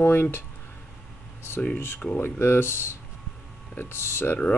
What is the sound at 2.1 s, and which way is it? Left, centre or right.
Speech, left.